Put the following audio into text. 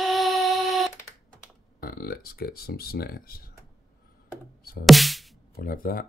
And let's get some snares. So we'll have that.